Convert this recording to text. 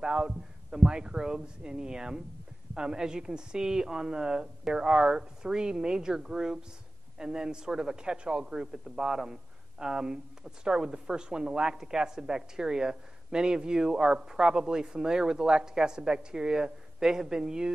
About the microbes in EM. As you can see there are three major groups and then sort of a catch-all group at the bottom. Let's start with the first one, the lactic acid bacteria. Many of you are probably familiar with the lactic acid bacteria. They have been used.